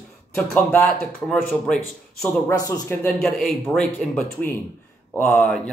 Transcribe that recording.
to combat the commercial breaks so the wrestlers can then get a break in between.